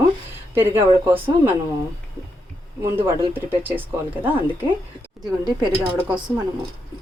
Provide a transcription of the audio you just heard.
పెరుగు ఆవిడ కోసం మనము ముందు వడలు ప్రిపేర్ చేసుకోవాలి కదా, అందుకే ఇదిగోండి పెరుగు ఆవిడ కోసం మనము.